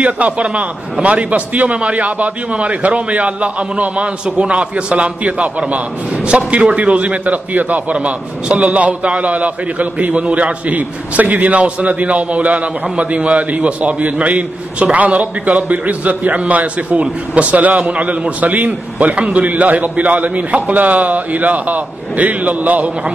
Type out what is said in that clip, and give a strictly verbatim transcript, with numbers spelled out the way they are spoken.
अता फरमा। हमारी बस्तियों में, हमारी आबादियों में, हमारे घरों में या अल्लाह अमन व अमान, सुकून, आफियत, सलामती अता फरमा। सबकी रोटी रोजी में तरक्की अता फरमा। सल्लल्लाहु तआला अला खैरि खल्क़िही व नूर अर्शिही सय्यिदिना व सनदिना व मौलाना मुहम्मदिन व आलिहि व सहबिहि अजमईन। सुब्हान रब्बिका रब्बिल इज्जति अम्मा यसिफून वस्सलामुन अलल मुरसलीन वल्हम्दुलिल्लाहि रब्बिल आलमीन। हक़ ला इलाहा इल्लल्लाहु मुहम्मद।